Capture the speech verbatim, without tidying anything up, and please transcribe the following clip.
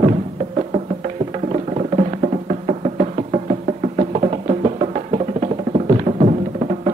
(no speech)